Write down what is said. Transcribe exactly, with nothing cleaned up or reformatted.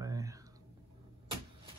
Way.